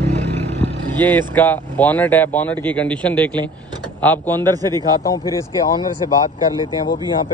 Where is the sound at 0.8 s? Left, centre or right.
Centre.